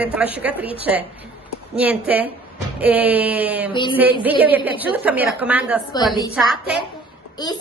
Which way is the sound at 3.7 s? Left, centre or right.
Centre.